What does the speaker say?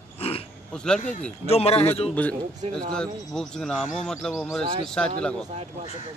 उस लड़के की जो मरा है, जो इसका भूप सिंह नाम हो, मतलब उम्र इसकी 60 के लगभग।